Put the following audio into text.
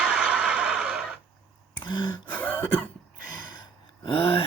เอ้ย